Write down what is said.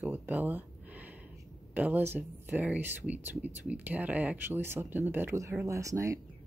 Go with Bella. Bella's a very sweet, sweet, sweet cat. I actually slept in the bed with her last night.